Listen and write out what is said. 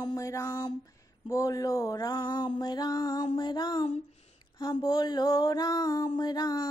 राम, बोलो राम राम राम, हाँ बोलो राम राम।